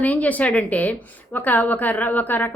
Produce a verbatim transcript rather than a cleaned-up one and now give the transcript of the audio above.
ఏం చేశాడంటే ఒక ఒక ఒక రకం.